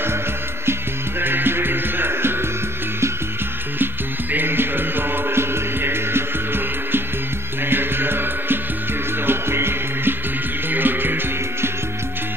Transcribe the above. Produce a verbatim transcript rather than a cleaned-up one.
There is really shadows. Things are cold and yet so soon, and yourself feel so weak to give your unity.